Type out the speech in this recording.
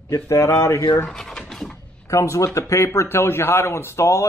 Get that out of here. Comes with the paper, tells you how to install